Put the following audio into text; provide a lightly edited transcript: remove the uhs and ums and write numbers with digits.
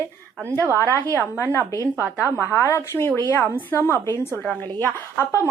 அந்த வாராகி அம்மன் அப்படின்னு பார்த்தா மகாலட்சுமியுடைய அம்சம் அப்படின்னு சொல்கிறாங்க இல்லையா? அப்போ.